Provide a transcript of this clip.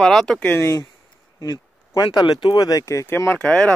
Barato que ni cuenta le tuve de que qué marca era.